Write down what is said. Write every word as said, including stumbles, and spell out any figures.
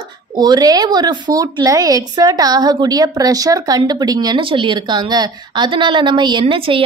ஒரே ஒரு ஃபூட்டில் எக்ஸர்ட் ஆகக்கூடிய ப்ரெஷர் கண்டுபிடிங்கன்னு சொல்லியிருக்காங்க. அதனால நம்ம என்ன செய்ய?